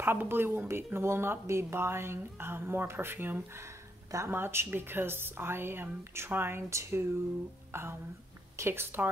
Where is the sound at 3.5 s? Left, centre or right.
Right.